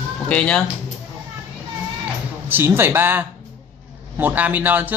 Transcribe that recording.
Ok nhá. 9,3 một amino trước.